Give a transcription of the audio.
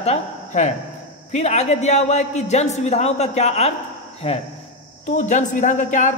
जाता है। फिर आगे दिया हुआ है कि जन सुविधाओं का क्या अर्थ है। तो जन सुविधाओं का क्या अर्थ?